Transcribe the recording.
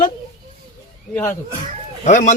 એ હાચું. હવે.